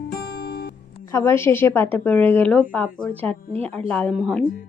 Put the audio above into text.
খাবার শেষে পাতে পড়ে গেল পাঁপড়, চাটনি আর লালমোহন।